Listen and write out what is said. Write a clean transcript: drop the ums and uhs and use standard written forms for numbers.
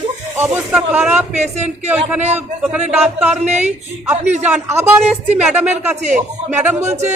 অবস্থা খারাপ, পেশেন্টকে ওখানে ডাক্তার নেই, আপনি যান। আবার এসছি ম্যাডামের কাছে, ম্যাডাম বলছে।